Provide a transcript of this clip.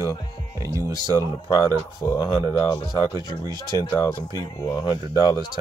And you was selling the product for $100. How could you reach 10,000 people? $100.